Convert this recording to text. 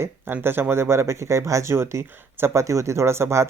आणि त्याच्यामध्ये बऱ्यापैकी काही भाजी होती, चपाती होती, थोडासा भात.